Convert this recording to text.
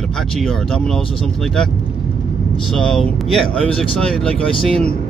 Apache or a Domino's or something like that. So yeah, I was excited. Like, I seen